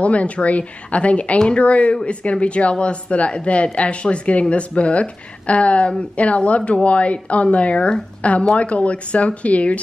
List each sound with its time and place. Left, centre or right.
0.0 s a woman's voice: left